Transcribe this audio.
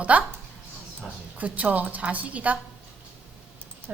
뭐다? 자식. 그쵸, 자식이다.